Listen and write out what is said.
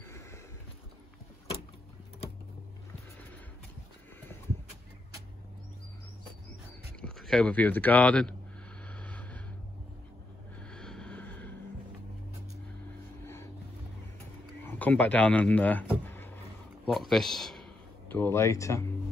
A quick overview of the garden. I'll come back down and lock this door later.